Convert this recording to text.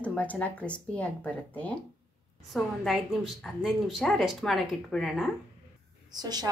ತುಂಬ ಚೆನ್ನಾಗಿ ಕ್ರಿಸ್ಪಿಯಾಗಿ ಬರುತ್ತೆ. ಸೊ ಒಂದು 5 ನಿಮಿಷ 15 ನಿಮಿಷ ರೆಸ್ಟ್ ಮಾಡೋಕ್ಕೆ ಇಟ್ಬಿಡೋಣ. ಸೊ.